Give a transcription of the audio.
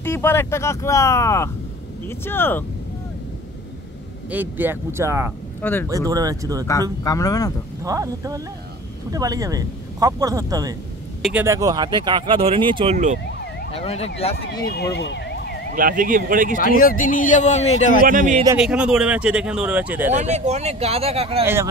Tipper একটা কাঁকড়া দেখেছো? এই দেখ পুচা, ওই দৌড়ে বেড়াচ্ছে, দৌড়ে। কামড়াবে না তো? ধর, ধরতে পারলে ছুটে পালিয়ে যাবে, খপ করে ধরতে হবে। একে দেখো হাতে কাঁকড়া ধরে নিয়ে চললো। এখন এটা গ্লাসে গিয়ে ভরবো, গ্লাসে গিয়ে ভরে কি বাড়ি অবধি নিয়ে যাবো আমি এটা। বানাবি? এই দেখ এখানে দৌড়ে বেড়াচ্ছে, দেখেন দৌড়ে বেড়াচ্ছে, দেখ অনেক অনেক গাদা কাঁকড়া। এই দেখো।